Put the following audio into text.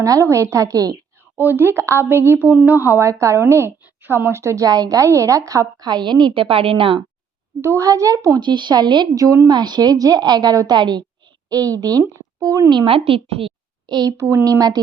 হয়ে থাকে। অধিক আবেগীপূর্ণ হওয়ার কারণে সমস্ত জায়গায় এরা খাপ খাইয়ে নিতে পারে না। 2025 সালের জুন মাসের যে 11 তারিখ, এই দিন পূর্ণিমা তিথি। এই পূর্ণিমা।